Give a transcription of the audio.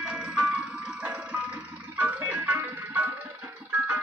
(no speech)